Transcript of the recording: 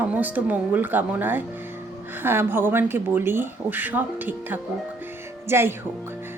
সমস্ত মঙ্গল কামনায় হ্যাঁ, ভগবানকে বলি ও সব ঠিক থাকুক। যাই হোক।